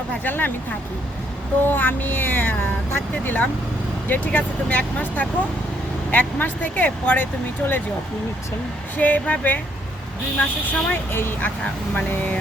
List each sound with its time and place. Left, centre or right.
0.3 s speech: left
1.6 s speech: left
9.0 s speech: left